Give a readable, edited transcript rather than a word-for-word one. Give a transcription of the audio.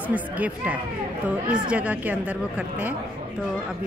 Christmas gift है, तो इस जगह के अंदर वो करते हैं। तो अभी।